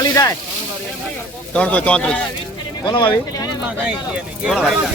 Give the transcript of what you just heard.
334. કોનો આવી? કોનો?